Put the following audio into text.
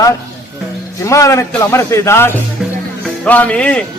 சிம்மாதனத்தில் அமர செய்தார். சுவாமி.